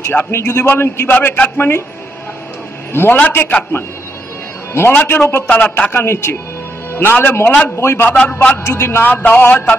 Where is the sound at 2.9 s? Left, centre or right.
Left.